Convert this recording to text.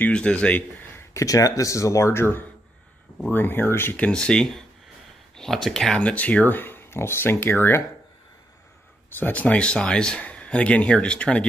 Used as a kitchenette. This is a larger room here, as you can see. Lots of cabinets here, little sink area. So that's nice size. And again here, just trying to give